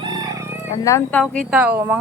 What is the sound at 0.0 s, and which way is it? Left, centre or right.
Crowing, centre.